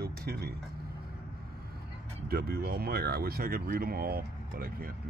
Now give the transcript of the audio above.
Kinney, W.L. Meyer. I wish I could read them all, but I can't do